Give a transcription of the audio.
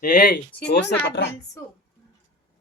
ఏయ్ కోస్తా చిన్ను నాకు పట్రా. తెలుసు.